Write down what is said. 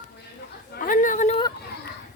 Akin na, akin na nga.